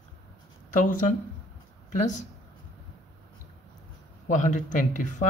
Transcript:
1000 plus 125.